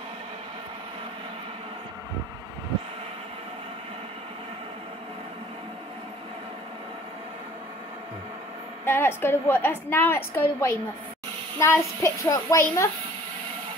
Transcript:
Now let's go to Weymouth. Now let's picture at Weymouth.